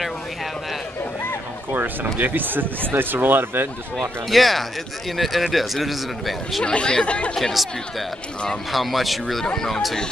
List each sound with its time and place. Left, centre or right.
2.1 s speech: right
4.3 s speech: centre
6.6 s speech: centre
7.3 s speech: centre